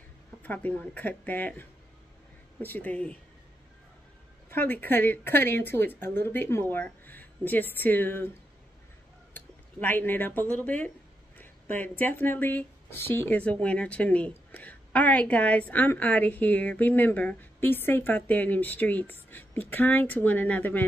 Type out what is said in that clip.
I probably want to cut that. What you think? Probably cut into it a little bit more just to lighten it up a little bit. But definitely she is a winner to me. All right, guys, I'm out of here. Remember, be safe out there in them streets. Be kind to one another.